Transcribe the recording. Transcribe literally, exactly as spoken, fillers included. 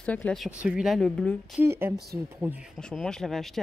Stock là sur celui-là, le bleu. Qui aime ce produit? Franchement, moi je l'avais acheté.